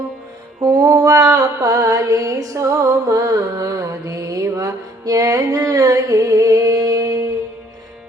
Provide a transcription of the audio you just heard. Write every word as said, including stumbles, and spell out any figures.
ಹೂವ ಪಾಲಿಸೋ ಮಹಾದೇವ ಎನಗೆ.